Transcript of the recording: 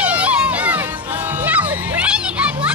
That was really good.